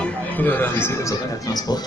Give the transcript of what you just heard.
Pour réaliser les organes de transport.